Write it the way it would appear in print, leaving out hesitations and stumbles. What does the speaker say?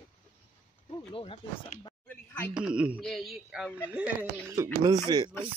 Oh Lord, I feel something really high. Yeah, you. Listen.